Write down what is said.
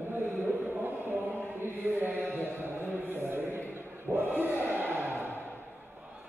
Another group, Hong Kong, Israel, Japan, USA, Boccia!